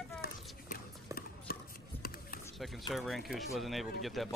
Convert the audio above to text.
Second server, Ankush wasn't able to get that ball.